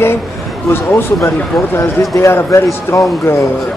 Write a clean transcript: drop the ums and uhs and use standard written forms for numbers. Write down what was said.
Game was also very important as this they are a very strong.